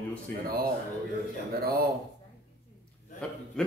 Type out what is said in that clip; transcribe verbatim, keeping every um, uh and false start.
Your sins. At all. At all. Let